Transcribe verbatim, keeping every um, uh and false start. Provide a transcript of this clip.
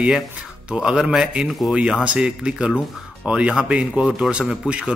है। तो अगर मैं इनको यहाँ से क्लिक कर लूँ और यहाँ पे इनको अगर थोड़ा सा मैं पुश कर।